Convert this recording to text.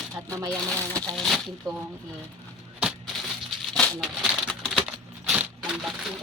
At mamaya-maya na tayo natin itong unboxing.